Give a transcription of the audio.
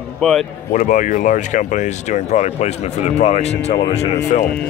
But what about your large companies doing product placement for their products in television and film?